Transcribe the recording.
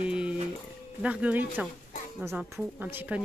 Marguerite dans un pot, un petit panier.